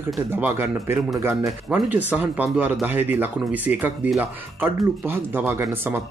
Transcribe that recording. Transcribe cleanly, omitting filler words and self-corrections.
දවා ගන්න පෙරමුණ ගන්න වනුජ සහන් පන්දු වාර 10 දී ලකුණු 21ක් දීලා කඩලු 5ක් දවා ගන්න සමත්.